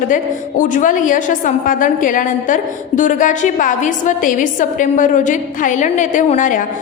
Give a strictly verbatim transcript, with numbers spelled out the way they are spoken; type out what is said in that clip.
स्पर्धेत उज्ज्वल यश संपादन केल्यानंतर दुर्गाची बावीस व तेवीस सप्टेंबर रोजी थायलंड येथे होणाऱ्या.